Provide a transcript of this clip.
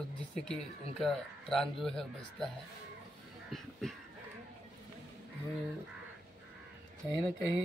जिससे कि उनका प्राण जो है बचता है। तो कहीं ना कहीं।